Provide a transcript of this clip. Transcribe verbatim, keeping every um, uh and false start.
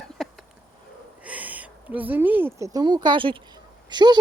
Розумієте? Тому кажуть, що ж.